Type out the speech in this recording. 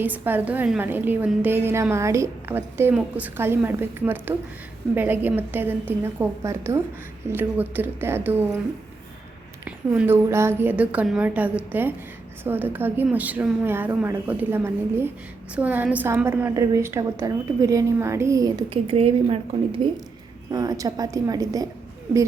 ಬೇಯಿಸಬಾರ್ದು. And ಮನೇಲಿ ಒಂದೇ ದಿನ ಮಾಡಿ ಅವತ್ತೇ ಮುಗಿಸ್ ಖಾಲಿ ಮಾಡಬೇಕು ಹೊರ್ತು ಬೆಳಗ್ಗೆ ಮತ್ತೆ ಅದನ್ನು ತಿನ್ನೋಕೆ ಹೋಗಬಾರ್ದು. ಎಲ್ರಿಗೂ ಗೊತ್ತಿರುತ್ತೆ, ಅದು ಒಂದು ಹುಳಾಗಿ ಅದು ಕನ್ವರ್ಟ್ ಆಗುತ್ತೆ. ಸೊ ಅದಕ್ಕಾಗಿ ಮಶ್ರೂಮು ಯಾರೂ ಮಡಗೋದಿಲ್ಲ ಮನೇಲಿ. ಸೊ ನಾನು ಸಾಂಬಾರು ಮಾಡಿದ್ರೆ ವೇಸ್ಟ್ ಆಗುತ್ತೆ ಅಂದ್ಬಿಟ್ಟು ಬಿರಿಯಾನಿ ಮಾಡಿ ಅದಕ್ಕೆ ಗ್ರೇವಿ ಮಾಡ್ಕೊಂಡಿದ್ವಿ. ಚಪಾತಿ ಮಾಡಿದ್ದೆ.